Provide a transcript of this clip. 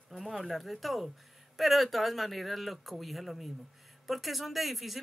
No vamos a hablar de todo, pero de todas maneras lo cobija lo mismo. Porque son de difícil.